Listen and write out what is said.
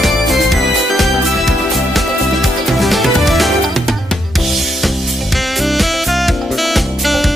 (no speech)